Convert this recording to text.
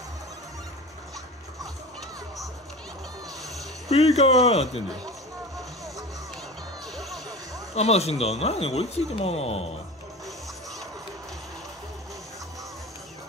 ピーカーなってんで。あ、まだ死んだ。なんやねん、これ、ついてまうな。